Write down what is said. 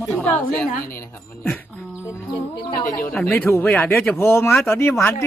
เก่านั่นนะ นี่นะครับ มันจะอยู่ อันไม่ถูกไปอ่ะ เดี๋ยวจะโผล่มา ต๋อนนี้มัน